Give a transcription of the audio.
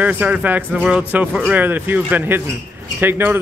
Rarest artifacts in the world, so rare that a few have been hidden. Take note of